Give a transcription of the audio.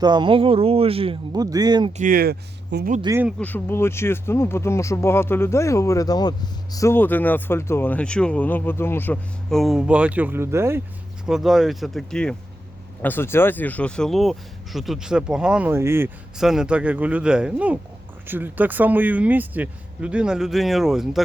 Там огорожі, будинки, в будинку, щоб було чисто. Ну, тому що багато людей говорять, там от село ти не асфальтоване. Чого? Ну, тому що у багатьох людей складаються такі асоціації, що село, що тут все погано і все не так, як у людей. Ну, так само і в місті людина людині рознь. Так.